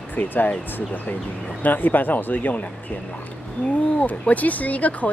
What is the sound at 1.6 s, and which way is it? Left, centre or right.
Speech, left.